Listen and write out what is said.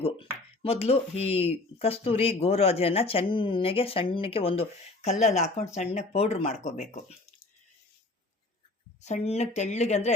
ಮೊದಲು ಈ ಕಸ್ತೂರಿ ಗೋರೋಜನ ಚೆನ್ನಾಗೆ ಸಣ್ಣಕ್ಕೆ ಒಂದು ಕಲ್ಲಲ್ಲಿ ಹಾಕ್ಕೊಂಡು ಸಣ್ಣಗೆ ಪೌಡ್ರ್ ಮಾಡ್ಕೋಬೇಕು. ಸಣ್ಣಗೆ ತೆಳ್ಳಗೆ ಅಂದರೆ.